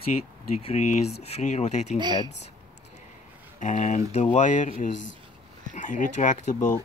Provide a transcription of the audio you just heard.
Degrees free rotating heads, and the wire is retractable.